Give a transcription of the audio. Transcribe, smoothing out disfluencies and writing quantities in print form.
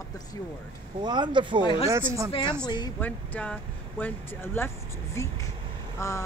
The fjord. Wonderful. My husband's family left Vik.